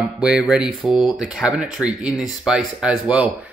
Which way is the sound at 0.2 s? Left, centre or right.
Centre.